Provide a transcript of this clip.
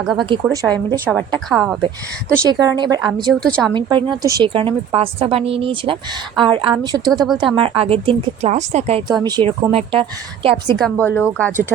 ভাগাভাগি করে সবাই মিলে সবারটা খাওয়া হবে। তো সেই কারণে এবার আমি যেহেতু চাউমিন পারি না, তো সেই কারণে আমি পাস্তা বানিয়ে নিয়েছিলাম। আর আমি সত্যি কথা বলতে আমার আগের দিনকে ক্লাস থাকায় তো আমি সেরকম একটা ক্যাপসিকাম বলো, গাজর।